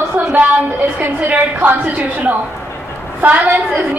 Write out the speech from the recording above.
Muslim ban is considered constitutional. Silence is